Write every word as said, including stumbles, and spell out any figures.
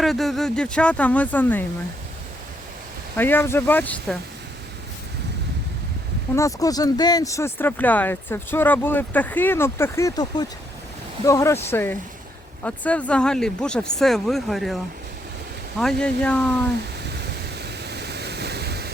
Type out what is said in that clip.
Йдуть дівчата, ми за ними. А я вже, бачите, у нас кожен день щось трапляється. Вчора були птахи, але птахи то хоч до грошей. А це взагалі, боже, все вигоріло. Ай-яй-яй.